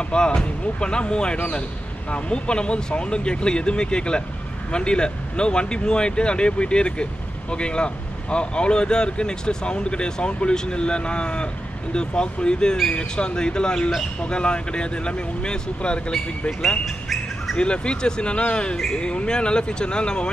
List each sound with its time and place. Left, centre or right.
0.1 s speech: left
16.1 s speech: centre
16.8 s bird: centre
17.6 s speech: left